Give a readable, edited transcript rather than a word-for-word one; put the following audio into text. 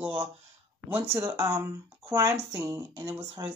Law went to the crime scene, and it was her.